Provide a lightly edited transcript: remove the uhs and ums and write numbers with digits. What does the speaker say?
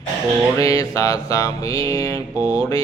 Purisasmiṃ